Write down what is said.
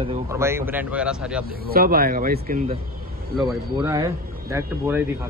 और भाई ब्रांड वगैरह सारे आप देख लो, सब आएगा भाई इसके अंदर। लो भाई बोरा है, डायरेक्ट बोरा ही दिखा।